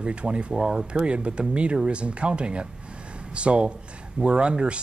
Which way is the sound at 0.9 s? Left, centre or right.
Right.